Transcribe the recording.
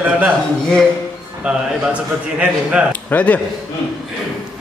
Na. Pathen he. Ei ba chu Pathen he ding na. Ready?